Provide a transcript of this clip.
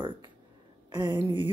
And you